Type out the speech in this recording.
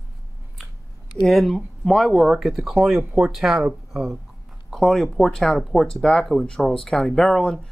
In my work at the colonial port town of Port Tobacco in Charles County, Maryland,